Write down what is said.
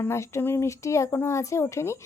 জন্মাষ্টমীর মিষ্টি এখনও আছে, ওঠেনি।